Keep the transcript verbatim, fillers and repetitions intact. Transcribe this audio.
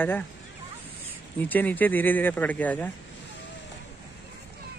आजा नीचे नीचे, धीरे धीरे पकड़ के आजा।